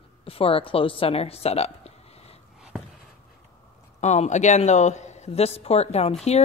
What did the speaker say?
for a closed center setup. Again, though, this port down here